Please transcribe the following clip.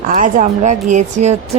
আজ আমরা গিয়েছি হচ্ছে।